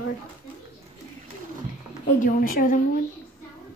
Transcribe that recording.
Hey, do you want to show them one?